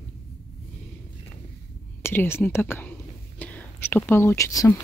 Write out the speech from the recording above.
Интересно так, что получится.